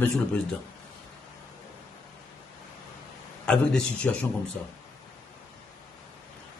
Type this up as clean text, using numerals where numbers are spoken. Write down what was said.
Monsieur le Président, avec des situations comme ça.